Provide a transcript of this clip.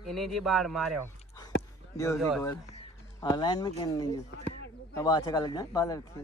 इन्हीं जी बाहर मारियो। दियो जी गोल। और लाइन में केन नहीं जो अब अच्छा का लगना बालर।